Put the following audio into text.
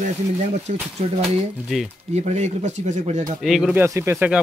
ऐसे मिल जाएंगे बच्चों को छोटे छोटे वाले। ये पड़ेगा 1 रुपये 80 पैसे पड़ जाएगा। 1 रुपये 80 पैसे का।